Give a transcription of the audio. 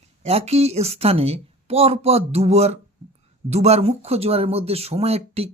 একই স্থানে পরপর দুবার মুখ্য জোয়ারের মধ্যে সময়ের ঠিক।